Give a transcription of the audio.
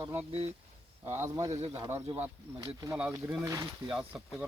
वातावरणात बी आज माझ्या जे झाडावर जे म्हणजे तुम्हाला आज ग्रीनरी दिसते, आज सप्टेंबर.